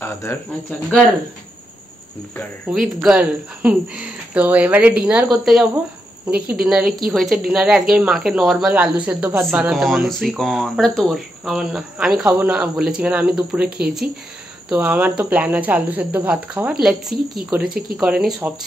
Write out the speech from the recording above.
আদার। আচ্ছা, গর। উইথ গর। তো এবারে ডিনার করতে যাব, দেখি ডিনারে কি হয়েছে। ডিনারে আজকে আমি মাকে নর্মাল আলু সেদ্ধ ভাত বানাতে বলেছি। ওটা তোর, আমার না, আমি খাবো না বলেছি, মানে আমি দুপুরে খেয়েছি, তো আমার তো প্ল্যান আছে আলু সেদ্ধ ভাত খাওয়ার। Let's see কি করেছে কি করেনি, সব।